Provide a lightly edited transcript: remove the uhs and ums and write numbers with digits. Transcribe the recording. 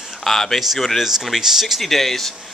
Basically what it is, it's going to be 60 days.